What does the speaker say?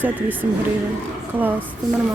58 гривень. Клас, це нормально.